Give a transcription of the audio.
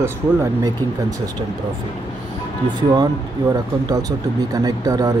Successful and making consistent profit. If you want your account also to be connected or